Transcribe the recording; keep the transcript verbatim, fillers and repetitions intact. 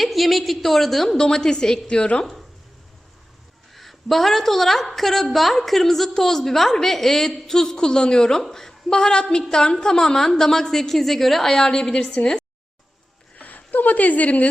Yemeklik doğradığım domatesi ekliyorum. Baharat olarak karabiber, kırmızı toz biber ve e, tuz kullanıyorum. Baharat miktarını tamamen damak zevkinize göre ayarlayabilirsiniz. Domateslerimi de